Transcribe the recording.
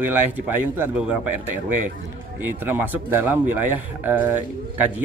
Wilayah Cipayung itu ada beberapa RT RW, termasuk dalam wilayah kajian.